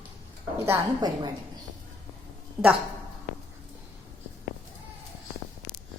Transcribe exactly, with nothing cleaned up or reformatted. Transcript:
ഇതാണ് പരിപാടി. ഇതാ.